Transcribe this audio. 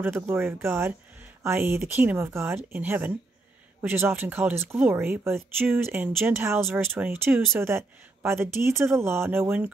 Of the glory of God, i.e. the kingdom of God in heaven, which is often called his glory, both Jews and Gentiles, verse 22, so that by the deeds of the law no one